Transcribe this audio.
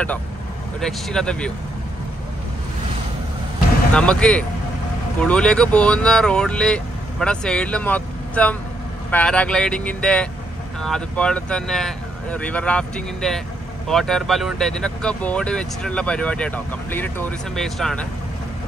കേട്ടോ, ഒരു രക്ഷയില്ലാത്ത വ്യൂ. നമുക്ക് കുളുവിലേക്ക് പോകുന്ന റോഡിൽ ഇവിടെ സൈഡിൽ മൊത്തം പാരാഗ്ലൈഡിങ്ങിന്റെ, അതുപോലെ തന്നെ റിവർ റാഫ്റ്റിങ്ങിന്റെ, ഹോട്ട് എയർ ബലൂണിന്റെ ഇതിനൊക്കെ ബോർഡ് വെച്ചിട്ടുള്ള പരിപാടി കേട്ടോ. Complete tourism based ആണ്.